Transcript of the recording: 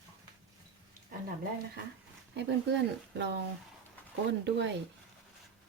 อันดับแรกนะคะ ให้เพื่อนๆลอง ก้นด้วย